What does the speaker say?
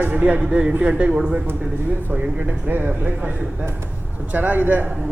Ready ಆಗಿದೆ. 8 ಗಂಟೆಗೆ ಹೊರಡಬೇಕು ಅಂತ ಹೇಳಿದ್ದೀವಿ. ಸೊ 8 ಗಂಟೆಗೆ ಬ್ರೇಕ್ಫಾಸ್ಟ್ ಇರುತ್ತೆ. ಸೊ ಚೆನ್ನಾಗಿದೆ.